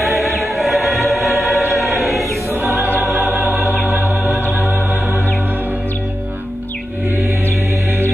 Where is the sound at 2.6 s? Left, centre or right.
Right.